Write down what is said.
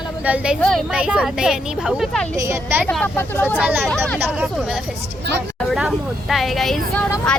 दलताई, ताई, सोनताई आणि भाऊ ते येतात. So चला, आता मी दाखवतो तुम्हाला फेस्टिवल. एवढा मोठा आहे गाईज.